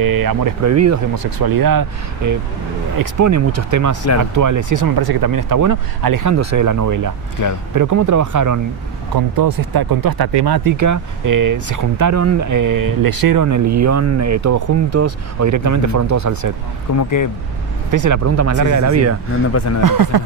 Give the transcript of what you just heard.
Amores prohibidos, de homosexualidad, expone muchos temas actuales y eso me parece que también está bueno, alejándose de la novela. Claro. Pero ¿cómo trabajaron con toda esta temática? ¿Se juntaron, leyeron el guión todos juntos o directamente fueron todos al set? Como que... Te hice la pregunta más larga de la vida. No, no pasa nada. No pasa nada.